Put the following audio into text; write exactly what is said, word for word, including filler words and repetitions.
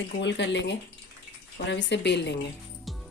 गोल कर लेंगे और अब इसे बेल लेंगे।